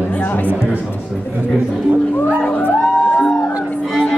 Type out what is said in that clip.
Yeah, beer song. So beer song.